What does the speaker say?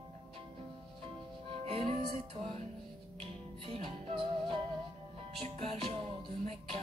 Et les étoiles filantes. Je suis pas le genre de mec.